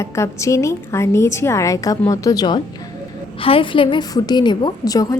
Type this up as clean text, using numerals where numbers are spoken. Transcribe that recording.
1 cup চিনি আর নিয়েছি 2.5 cup মতো জল। হাই ফ্লেমে ফুটিয়ে নেব। যখন